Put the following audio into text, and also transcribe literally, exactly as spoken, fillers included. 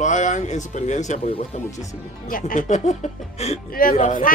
Lo hagan en supervivencia porque cuesta muchísimo. Ya. Luego.